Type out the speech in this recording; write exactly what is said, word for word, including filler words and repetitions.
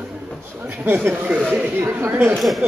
English.